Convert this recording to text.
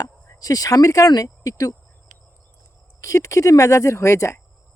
সে স্বামীর কারণে একটু খিটখিটে মেজাজের হয়ে যায়।